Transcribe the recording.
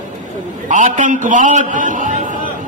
आतंकवाद।